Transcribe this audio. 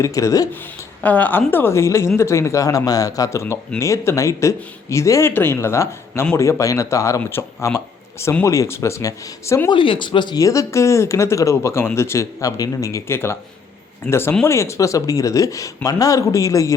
இருக்கிறது. அந்த வகையில் இந்த ட்ரெயினுக்காக நம்ம காத்திருந்தோம். நேற்று நைட்டு இதே ட்ரெயினில் தான் நம்முடைய பயணத்தை ஆரம்பித்தோம். ஆமாம், செம்மொழி எக்ஸ்பிரஸ்ங்க. செம்மொழி எக்ஸ்பிரஸ் எதுக்கு கிணத்துக்கடவு பக்கம் வந்துச்சு அப்படின்னு நீங்கள் கேட்கலாம். இந்த செம்மொழி எக்ஸ்பிரஸ் அப்படிங்கிறது மன்னார்குடியில்